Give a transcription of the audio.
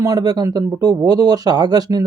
ಮಾಡ್ಬೇಕಂತನ್ಬಿಟ್ಟು ಹೋದ ವರ್ಷ ಆಗಸ್ಟ್ನಿಂದ.